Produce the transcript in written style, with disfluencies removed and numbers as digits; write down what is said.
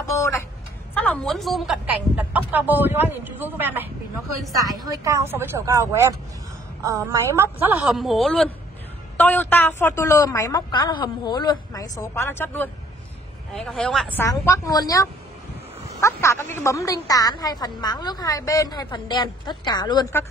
Cabo này. Rất là muốn zoom cận cảnh đặt ốc cabo cho các bác nhìn zoom giúp em này, vì nó hơi dài, hơi cao so với chiều cao của em. Máy móc rất là hầm hố luôn. Toyota Fortuner máy móc quá là hầm hố luôn, máy số quá là chất luôn. Đấy, có thấy không ạ? Sáng quắc luôn nhá. Tất cả các cái bấm đinh tán hay phần máng nước hai bên hay phần đèn, tất cả luôn, các.